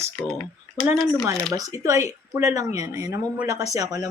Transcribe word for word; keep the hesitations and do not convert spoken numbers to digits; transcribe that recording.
Ko, wala nang lumalabas. Ito ay pula lang yan. Ayan, namumula kasi ako. Alam.